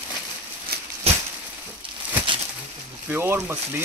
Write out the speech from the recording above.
Pure muslin.